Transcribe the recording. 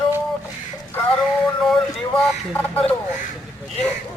కరువును నివారణ.